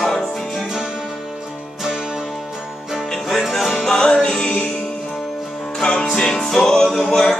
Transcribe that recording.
For you. And when the money comes in for the work.